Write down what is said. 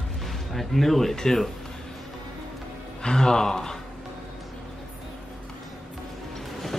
I knew it too. Ah.